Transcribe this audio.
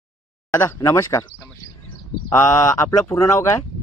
दादा नमस्कार. नमस्कार. आपलं पूर्ण नाव काय?